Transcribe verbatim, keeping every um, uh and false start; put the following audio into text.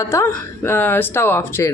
తర్వాత stove off చేయండి.